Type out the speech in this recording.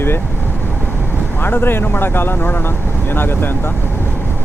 ಮಾಡಿದ್ರೆ ಏನೂ ಮಾಡೋಕ್ಕಾಗಲ್ಲ, ನೋಡೋಣ ಏನಾಗುತ್ತೆ ಅಂತ.